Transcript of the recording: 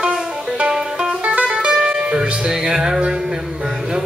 First thing I remember, no.